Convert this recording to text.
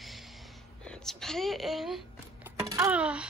Let's put it in. Ah.